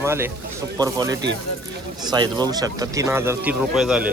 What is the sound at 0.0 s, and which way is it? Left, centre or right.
Speech, centre.